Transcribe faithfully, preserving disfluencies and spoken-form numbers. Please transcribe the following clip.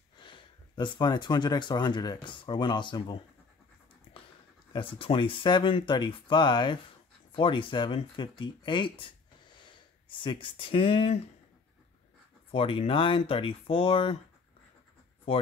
Let's find a two hundred X or a hundred X or win all symbol. That's a twenty-seven, thirty-five, forty-seven, fifty-eight, sixteen, forty-nine, thirty-four,